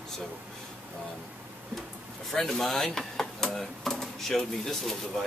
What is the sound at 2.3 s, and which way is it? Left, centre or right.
Speech, centre.